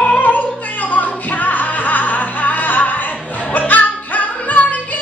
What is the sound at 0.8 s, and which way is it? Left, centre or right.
Music, left.